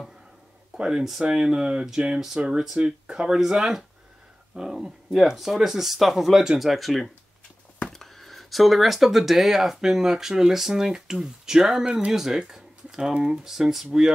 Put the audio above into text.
quite insane James Ritzie cover design. Yeah, so this is Stuff of Legends actually. So the rest of the day I've been actually listening to German music, since we